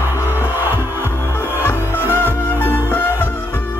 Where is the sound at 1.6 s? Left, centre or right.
Left.